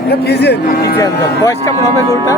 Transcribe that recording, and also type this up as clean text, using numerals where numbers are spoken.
এটা Friesian. Friesian জাত। বয়স কেমন হবে গরুটার?